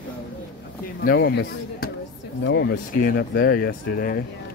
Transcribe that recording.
No one was skiing up there yesterday.